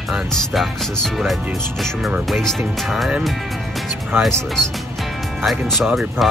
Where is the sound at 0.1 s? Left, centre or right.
Centre.